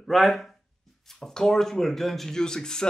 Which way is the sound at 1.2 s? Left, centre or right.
Centre.